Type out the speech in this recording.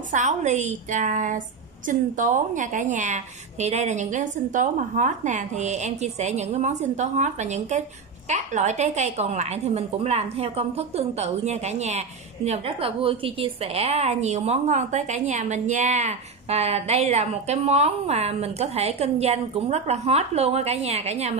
6 ly sinh tố nha cả nhà. Thì đây là những cái sinh tố mà hot nè, thì em chia sẻ những cái món sinh tố hot và những cái các loại trái cây còn lại thì mình cũng làm theo công thức tương tự nha cả nhà. Rất là vui khi chia sẻ nhiều món ngon tới cả nhà mình nha. Và đây là một cái món mà mình có thể kinh doanh cũng rất là hot luôn á cả nhà. Cả nhà.